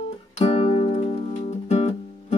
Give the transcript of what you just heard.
(no speech)